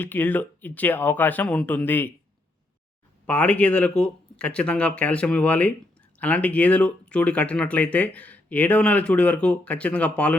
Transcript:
Yield ఇచ్చే అవకాశం ఉంటుంది. పాడి గేదెలకు ఖచ్చితంగా కాల్షియం ఇవ్వాలి. అలాంటి గేదెలు చూడి కట్టినట్లయితే 7వ నెల చూడి వరకు ఖచ్చితంగా పాలు.